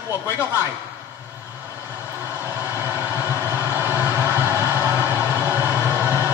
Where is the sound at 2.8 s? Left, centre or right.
Right.